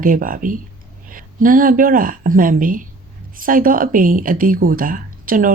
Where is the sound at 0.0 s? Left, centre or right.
Right.